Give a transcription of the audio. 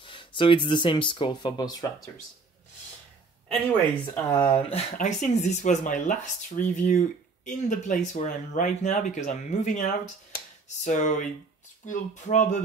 So it's the same sculpt for both raptors. Anyways, I think this was my last review in the place where I'm right now because I'm moving out, so it will probably